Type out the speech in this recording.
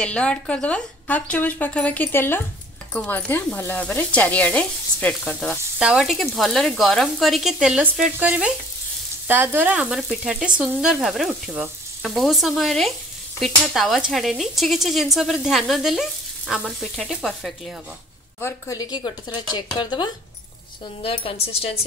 ତେଲ ଆଡ୍ କରିଦେବା, ହାଫ୍ ଚାମଚ ପାଖାପାଖି ତେଲ। ତାକୁ ମଧ୍ୟ ଭଲ ଭାବରେ ଚାରିଆଡ଼େ ସ୍ପ୍ରେଡ୍ କରିଦେବା। ତାୱା ଟିକେ ଭଲରେ ଗରମ କରିକି ତେଲ ସ୍ପ୍ରେଡ୍ କରିବେ, ତା ଦ୍ୱାରା ଆମର ପିଠାଟି ସୁନ୍ଦର ଭାବରେ ଉଠିବ। ବହୁତ ସମୟରେ ପିଠା ତାୱା ଛାଡ଼େନି। କିଛି କିଛି ଜିନିଷ ଉପରେ ଧ୍ୟାନ ଦେଲେ ଆମର ପିଠାଟି ପରଫେକ୍ଟଲି ହେବ। କଭର ଖୋଲିକି ଗୋଟେ ଥର ଚେକ୍ କରିଦେବା। ସୁନ୍ଦର କନସିଷ୍ଟେନ୍ସି।